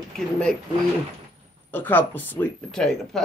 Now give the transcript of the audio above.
Can make me a couple sweet potato pies.